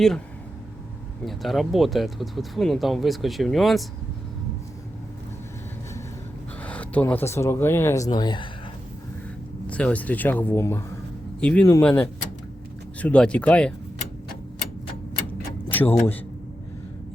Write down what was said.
Нет, а работает. Вот, ну там вискочив нюанс. Хто на Т-40 ганяє, знає. Це ось рычаг ВОМа. І він у мене сюди тікає. Чогось.